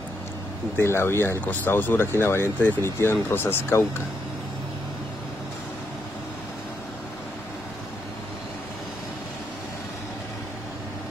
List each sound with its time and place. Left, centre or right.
0.7 s speech: left